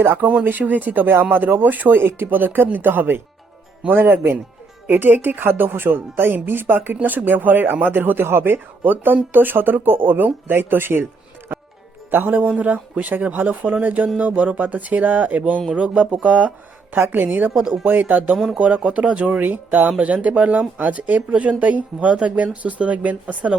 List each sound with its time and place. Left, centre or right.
0.0 s speech: right
2.0 s speech: right
12.1 s speech: right
16.9 s speech: right